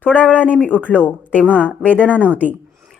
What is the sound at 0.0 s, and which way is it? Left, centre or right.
A woman's voice, left.